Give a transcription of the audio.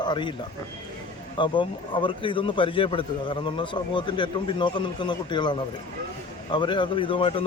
അറിയില്ല. അപ്പം അവർക്ക് ഇതൊന്ന് പരിചയപ്പെടുത്തുക. കാരണം നമ്മുടെ സമൂഹത്തിന്റെ ഏറ്റവും പിന്നോക്കം നിൽക്കുന്ന കുട്ടികളാണ് അവർ. അവരെ അത് ഇതുമായിട്ടൊന്ന്.